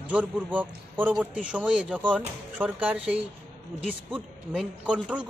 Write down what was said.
জোরপূর্বক। পরবর্তী সময়ে যখন সরকার সেই ডিসপুট কন্ট্রোল।